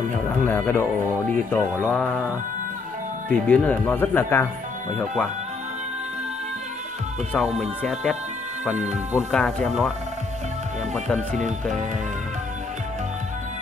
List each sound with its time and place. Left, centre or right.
0.3 s speech: centre
3.3 s speech: centre
7.3 s speech: centre
11.1 s speech: right